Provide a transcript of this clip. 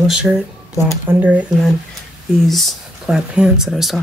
Shirt, black under it, and then these plaid pants that I was talking.